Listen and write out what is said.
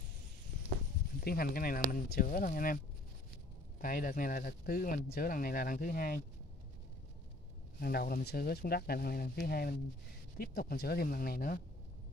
Mình tiến hành cái này là mình sửa thôi nha anh em. Tại đợt này là đợt thứ mình sửa lần này là lần thứ hai. Lần đầu là mình sửa xuống đất, là lần này lần thứ hai mình tiếp tục mình sửa thêm lần này nữa.